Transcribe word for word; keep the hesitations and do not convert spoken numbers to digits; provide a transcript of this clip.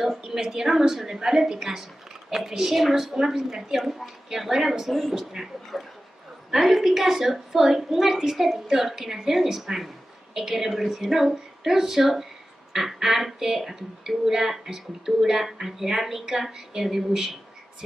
Investigamos sobre Pablo Picasso e fixemos unha presentación que agora vos imos mostrar. Pablo Picasso foi un artista e pintor que naceu en España e que revolucionou non só a arte, a pintura, a escultura, a cerámica e o debuxo.